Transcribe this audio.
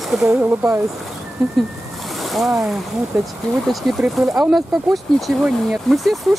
Когда я улыбаюсь. Ай, уточки, уточки приплыли. А у нас покушать ничего нет. Мы все суши.